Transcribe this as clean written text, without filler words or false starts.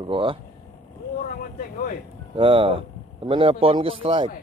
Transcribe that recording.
Kok ah. Orang mancing oi. Nah, temennya pon ke strike.